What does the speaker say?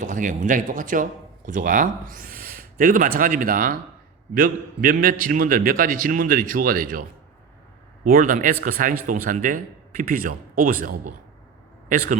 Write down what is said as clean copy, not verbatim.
똑같은 게 문장이 똑같죠? 구조가. 자, 이것도 마찬가지입니다. 몇몇 질문들, 몇 가지 질문들이 주어가 되죠. were 다음 ask 4형식 동사인데 pp죠. of죠, of. ask.